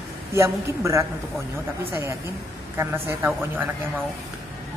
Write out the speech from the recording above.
Ya mungkin berat untuk Onyo, tapi saya yakin karena saya tahu Onyo anak yang mau.